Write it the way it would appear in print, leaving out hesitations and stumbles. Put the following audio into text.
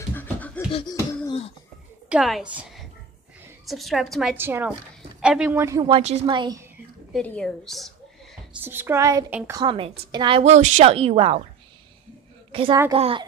Guys, subscribe to my channel. Everyone who watches my videos, subscribe and comment, and I will shout you out. Because I got